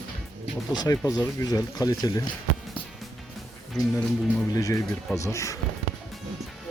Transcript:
Atasay Pazarı güzel, kaliteli ürünlerin bulunabileceği bir pazar.